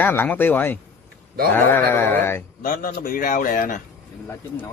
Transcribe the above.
Cá lặn mất tiêu rồi. Đó, đây. Đó, nó bị rau đè nè.